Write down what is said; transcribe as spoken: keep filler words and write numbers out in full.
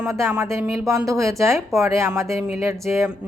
মধ্যে আমাদের মিল বন্ধ হয়ে যায়। পরে আমাদের মিলের যে